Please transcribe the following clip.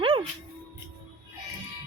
হুম।